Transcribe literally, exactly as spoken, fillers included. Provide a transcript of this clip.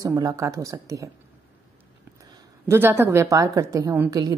से मुलाकात हो सकती है। जो जातक व्यापार करते हैं उनके लिए।